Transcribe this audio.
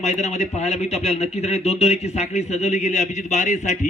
मैदानामध्ये पाहायला मिळतो आपल्याला नक्कीच. आणि 2-2-1ची साखळी सजवली गेली अभिजित बारेसाठी.